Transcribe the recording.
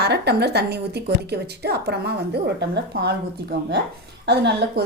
அரை டம்ளர் தண்ணி ஊற்றி கொதிக்க வச்சுட்டு அப்புறமா வந்து ஒரு டம்ளர் பால் ஊற்றிக்கோங்க. அது நல்லா.